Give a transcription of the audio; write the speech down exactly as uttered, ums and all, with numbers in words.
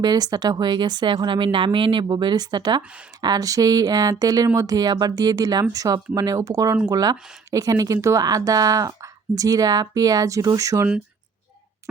বেরেস্তাটা হয়ে গেছে, এখন আমি নামিয়ে নেব বেরেস্তাটা। আর সেই তেলের মধ্যেই আবার দিয়ে দিলাম সব মানে উপকরণগুলা। এখানে কিন্তু আদা, জিরা, পেঁয়াজ, রসুন।